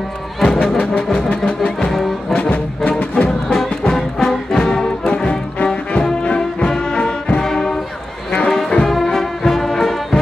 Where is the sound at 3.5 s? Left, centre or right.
Centre.